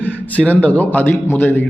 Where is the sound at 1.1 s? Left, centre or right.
Left.